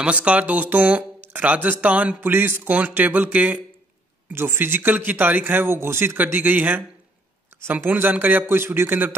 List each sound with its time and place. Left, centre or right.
0.0 s speech: right
2.1 s a man's voice: right
4.3 s a man's voice: right
6.1 s a man's voice: right